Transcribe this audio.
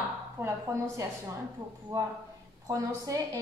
Pour la prononciation, hein, pour pouvoir prononcer.